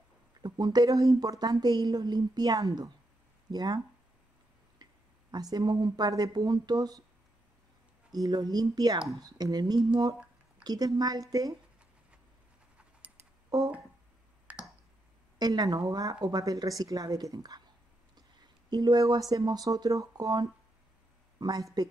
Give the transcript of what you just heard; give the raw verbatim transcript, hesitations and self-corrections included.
Los punteros es importante irlos limpiando, ¿ya? Hacemos un par de puntos y los limpiamos en el mismo kit esmalte o en la nova o papel reciclable que tengamos. Y luego hacemos otros con más pequeños.